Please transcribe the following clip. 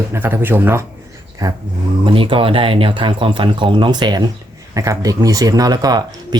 นะครับท่านผู้ชมเนาะ ครับวันนี้ก็ได้แนวทางความฝันของน้องแสนนะครับเด็กมีเซนส์เนาะแล้วก็พี่